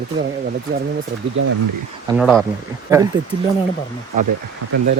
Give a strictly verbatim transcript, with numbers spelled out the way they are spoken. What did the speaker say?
വെള്ളത്തിൽ ഇറങ്ങുമ്പോൾ ശ്രദ്ധിക്കാൻ വേണ്ടി എന്നോടാ പറഞ്ഞത്. അതിൽ തെറ്റില്ല എന്നാണ് പറഞ്ഞത്. അതെ, അപ്പോൾ എന്തായാലും.